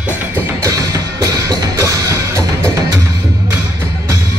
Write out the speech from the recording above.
(no speech)